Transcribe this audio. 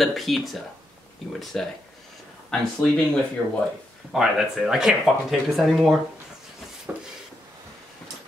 The pizza, you would say. I'm sleeping with your wife. Alright, that's it. I can't fucking take this anymore.